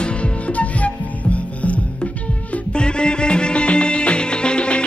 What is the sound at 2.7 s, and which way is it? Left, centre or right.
Music, left.